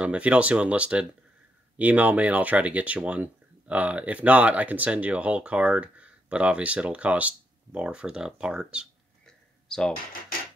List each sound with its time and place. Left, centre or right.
0.0 s speech: centre
9.7 s speech: centre